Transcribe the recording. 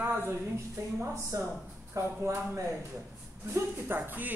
Caso a gente tem uma ação, calcular média. Do jeito que está aqui,